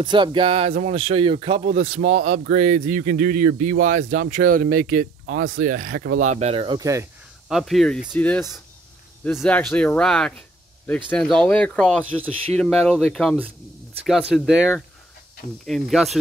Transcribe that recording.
What's up, guys? I want to show you a couple of the small upgrades you can do to your BWise dump trailer to make it honestly a heck of a lot better. Okay, up here, you see this? This is actually a rack that extends all the way across, just a sheet of metal that comes, it's gusseted there and gusseted.